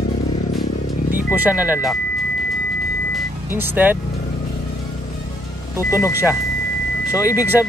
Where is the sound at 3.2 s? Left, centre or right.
Centre.